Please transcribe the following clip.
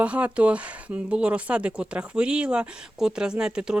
Багато було розсади, котра хворіла, котра, знаєте, трошки.